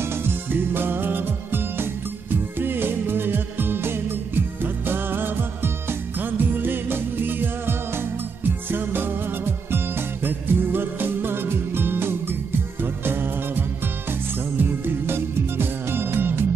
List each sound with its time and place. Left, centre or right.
0.2 s music: right
10.2 s music: right